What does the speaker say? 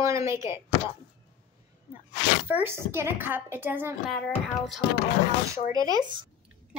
Want to make it done. No. First, get a cup. It doesn't matter how tall or how short it is.